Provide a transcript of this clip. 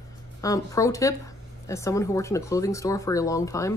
Pro tip, as someone who worked in a clothing store for a long time,